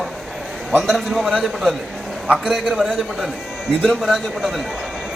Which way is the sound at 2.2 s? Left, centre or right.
Centre.